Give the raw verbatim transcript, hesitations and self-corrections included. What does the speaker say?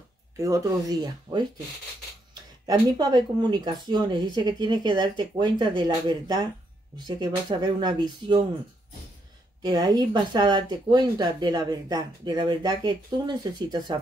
que otros días, ¿oíste? También va a haber comunicaciones. Dice que tienes que darte cuenta de la verdad. Dice que vas a ver una visión, que ahí vas a darte cuenta de la verdad, de la verdad que tú necesitas saber.